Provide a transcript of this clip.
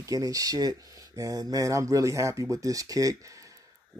And shit. And man, I'm really happy with this kick.